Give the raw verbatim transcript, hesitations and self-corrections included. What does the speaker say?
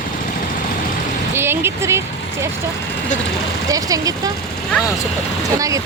ಹೆಂಗಿತ್ತು ರೀ taste? Taste ಹೆಂಗಿತ್ತು? ಹಾಂ, ಸೂಪರ್. ಚೆನ್ನಾಗಿತ್ತು.